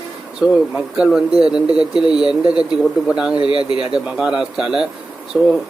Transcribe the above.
So மக்கள் வந்து ரெண்டு கட்சியில் எந்த கட்சிக்கு ஓட்டு போட்டாங்க சரியாக தெரியாது மகாராஷ்டிராவில். ஸோ.